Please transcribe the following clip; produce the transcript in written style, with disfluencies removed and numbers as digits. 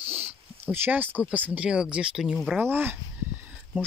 Участку, посмотрела, где что не убрала.